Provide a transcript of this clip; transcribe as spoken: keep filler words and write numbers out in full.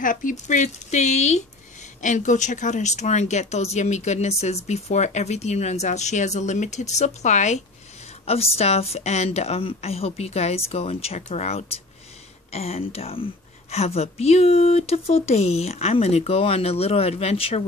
Happy birthday. And go check out her store and get those yummy goodnesses before everything runs out. She has a limited supply of stuff, and um, I hope you guys go and check her out. And um, have a beautiful day. I'm gonna go on a little adventure.